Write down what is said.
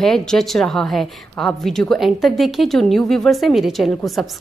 है जच रहा है। आप वीडियो को एंड तक देखिए। जो न्यू व्यूवर्स हैं मेरे चैनल को सब्सक्राइब।